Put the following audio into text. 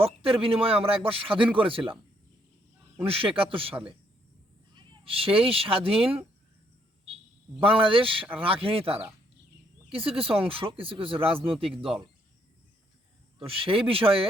রক্তের বিনিময়ে আমরা একবার স্বাধীন করেছিলাম 1971 সালে। সেই স্বাধীন বাংলাদেশ রাখেনি তারা, কিছু কিছু অংশ, কিছু কিছু রাজনৈতিক দল। তো সেই বিষয়ে।